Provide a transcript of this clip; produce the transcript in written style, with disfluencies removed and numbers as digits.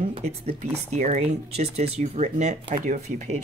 It's the bestiary, just as you've written it. I do a few pages.